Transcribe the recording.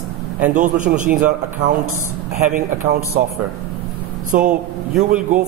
and those virtual machines are accounts having account software. So you will go